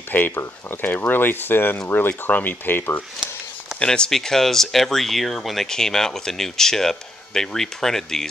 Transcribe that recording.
Paper. Okay, really thin, really crummy paper. And it's because every year when they came out with a new chip, they reprinted these.